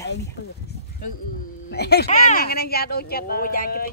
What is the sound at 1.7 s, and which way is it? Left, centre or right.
Speech, centre.